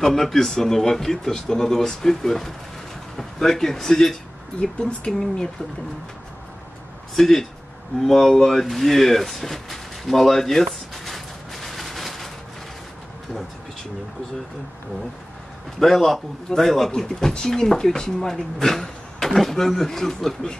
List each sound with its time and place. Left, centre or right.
0.0 s speech: centre
4.7 s speech: centre
7.2 s speech: centre
8.0 s a sound: centre
15.8 s speech: centre